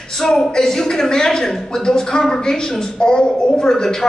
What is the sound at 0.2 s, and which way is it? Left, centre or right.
A woman's voice, centre.